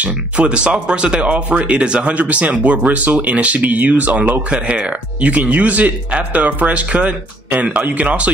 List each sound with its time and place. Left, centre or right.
0.5 s speech: right
2.1 s speech: right
4.5 s speech: right